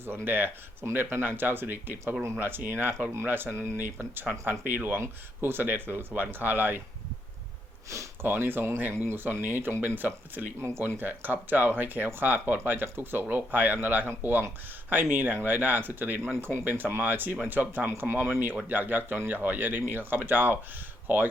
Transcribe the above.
ศลแด่สมเด็จพระนางเจ้าสิริกิติ์ พระบรมราชินีนาถ พระบรมราชชนนีพันปีหลวง ผู้เสด็จสู่สวรรคาลัย ขออานิสงส์แห่งบุญกุศลนี้จงเป็นสัพพสิริมงคลแก่ข้าพเจ้า ให้แคล้วคลาดปลอดภัยจากทุกข์โศกโรคภัยอันตรายทั้งปวง ให้มีแหล่งรายได้อันสุจริตมั่นคง เป็นสัมมาอาชีพอันชอบธรรม คำว่าไม่มีอดอยากยากจนอย่าขออย่าได้มีกับข้าพเจ้า ขอให้